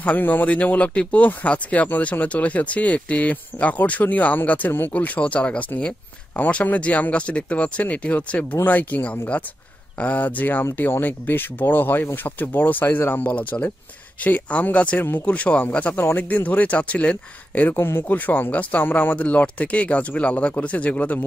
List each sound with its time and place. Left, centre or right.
0.0 s speech: left
17.7 s speech: left
18.0 s speech: left